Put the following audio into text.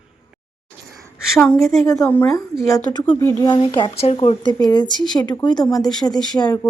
সঙ্গে থেকে তোমরা যতটুকু ভিডিও আমি ক্যাপচার করতে পেরেছি সেটুকুই তোমাদের সাথে শেয়ার।